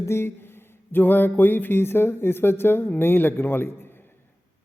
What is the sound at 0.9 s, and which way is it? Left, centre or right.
Speech, left.